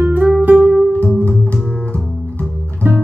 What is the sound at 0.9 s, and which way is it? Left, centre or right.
Music, left.